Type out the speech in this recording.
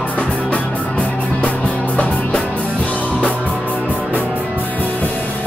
(no speech)